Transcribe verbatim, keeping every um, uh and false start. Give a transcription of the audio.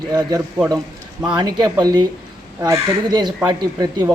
జరుపుకోవడం మా అనికేపల్లి తెలుగుదేశం పార్టీ ప్రతి.